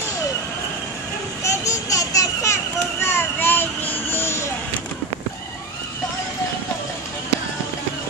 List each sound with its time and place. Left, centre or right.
1.4 s a child's voice: left